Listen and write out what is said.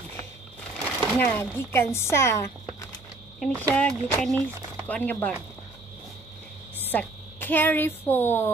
Nga gikan sa kani siya, gikan ni kuan nga bag sa Carrefour.